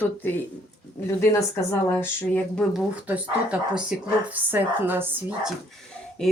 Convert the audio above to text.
Тут і людина сказала, що якби був хтось тут, а посікло б все б на світі.